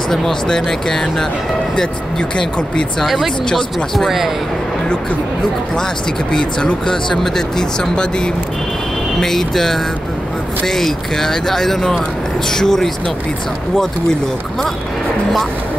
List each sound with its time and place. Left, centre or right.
0.1 s speech: centre
3.0 s speech: centre
6.3 s speech: centre